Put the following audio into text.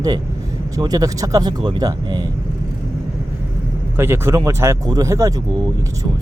지금 어쨌든 차값은 그겁니다. 예. 그러니까 이제 그런 걸 잘 고려해가지고 이렇게 좀.